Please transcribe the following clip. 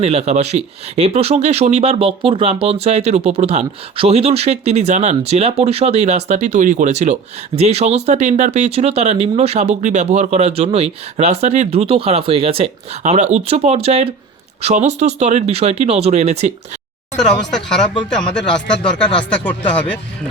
এলাকাবাসী। এ প্রসঙ্গে শনিবার বকপুর গ্রাম পঞ্চায়েতের উপপ্রধান শহীদুল শেখ তিনি জানান, জেলা পরিষদ এই রাস্তাটি তৈরি করেছিল। যে সংস্থা টেন্ডার পেয়েছিল তারা নিম্ন সামগ্রী ব্যবহার করার জন্যই রাস্তাটি দ্রুত খারাপ হয়ে গেছে। আমরা উচ্চ পর্যায়ের সমস্ত স্তরের বিষয়টি নজরে এনেছি। রাস্তার অবস্থা খারাপ বলতে আমাদের রাস্তার দরকার, রাস্তা করতে হবে।